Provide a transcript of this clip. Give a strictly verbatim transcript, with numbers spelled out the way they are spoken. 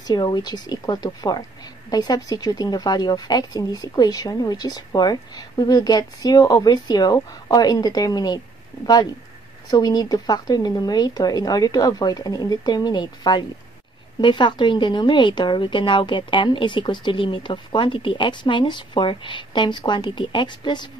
zero, which is equal to four. By substituting the value of x in this equation, which is four, we will get zero over zero or indeterminate value. So we need to factor the numerator in order to avoid an indeterminate value. By factoring the numerator, we can now get m is equals to limit of quantity x minus four times quantity x plus